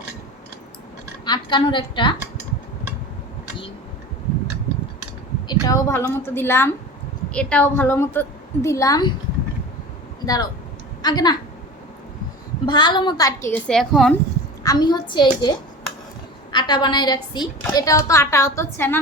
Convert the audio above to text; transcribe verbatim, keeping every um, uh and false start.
আটকানোর একটা, এটাও ভালো মতো দিলাম, এটাও ভালো মতো দিলাম। দাঁড়াও, আগে না ভালো মতো আটকে গেছে। এখন আমি হচ্ছে এই যে আটা বানাই রাখছি, এটাও তো আটাও তো ছানা।